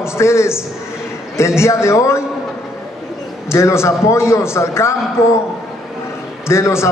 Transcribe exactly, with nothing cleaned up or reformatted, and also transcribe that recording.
Ustedes el día de hoy, de los apoyos al campo, de los